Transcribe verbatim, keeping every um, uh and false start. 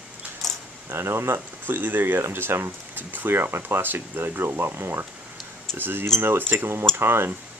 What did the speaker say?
Now, I know I'm not completely there yet. I'm just having to clear out my plastic that I drilled a lot more. This is, even though it's taking a little more time,